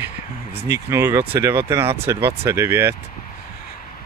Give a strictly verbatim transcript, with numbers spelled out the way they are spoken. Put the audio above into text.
Vzniknul v roce devatenáct set dvacet devět.